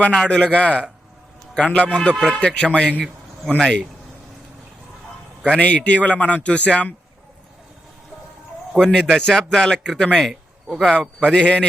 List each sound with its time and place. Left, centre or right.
0.0 s a man's voice: centre
5.5 s a man's voice: centre
8.8 s a man's voice: centre